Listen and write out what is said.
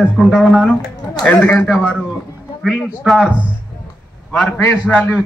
చేసుకుంటా ఉన్నాను. ఎందుకంటే వారు ఫిల్మ్ స్టార్స్, వారి ఫేస్ వాల్యూ.